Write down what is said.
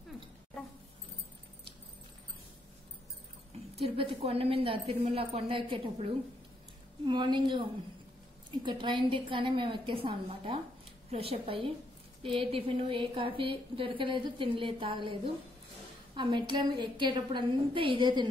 తిరుపతి కొండ మీద తిరుమల కొండ ఎక్కేటప్పుడు మార్నింగ్ ఇక్కడ ట్రైన్ దిక్కానే మేము ఎక్కేసాం అనమాట. ఫ్రెష్ అప్ అయ్యి ఏ టిఫిన్ ఏ కాఫీ దొరకలేదు, తినలేదు, తాగలేదు. ఆ మెట్ల ఎక్కేటప్పుడు అంతా ఇదే తిన్నాం.